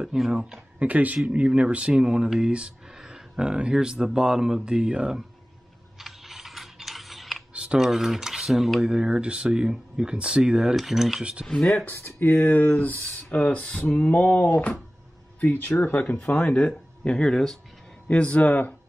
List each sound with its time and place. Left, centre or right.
0.0 s speech: centre
0.7 s speech: right
5.9 s a sound: centre
7.5 s typing: centre
7.8 s cutlery: centre
8.8 s speech: centre
10.8 s cutlery: centre
11.4 s speech: centre
11.8 s speech: left